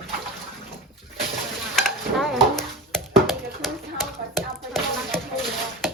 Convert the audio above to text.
ได้ นี่ก็คือเฮาก็สิเอาไปต้มเนาะพี่น้อง